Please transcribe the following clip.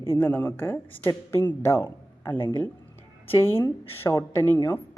ഇന്ന് നമുക്ക് stepping down അല്ലെങ്കിൽ chain shortening of